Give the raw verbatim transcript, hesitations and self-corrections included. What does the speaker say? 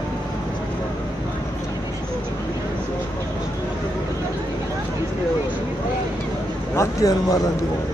Atlayalım oradan.